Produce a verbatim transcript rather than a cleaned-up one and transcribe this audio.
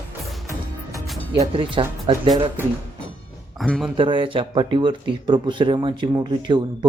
यात्रेच्या आदल्या रात्री हनुमंतरायाच्या पाठीवरती प्रभू श्रीरामांची मूर्ती ठेवून.